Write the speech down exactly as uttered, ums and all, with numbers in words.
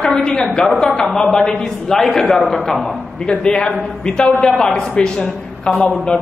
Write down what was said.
Committing a Garuka karma, but it is like a Garuka karma because they have, without their participation, karma would not.